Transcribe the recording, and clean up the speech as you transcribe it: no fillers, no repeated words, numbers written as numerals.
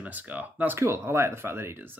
Score. That's cool. I like the fact that he does